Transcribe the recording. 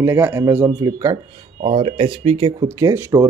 मिलेगा अमेजोन, फ्लिपकार्ट और HP के खुद के स्टोर।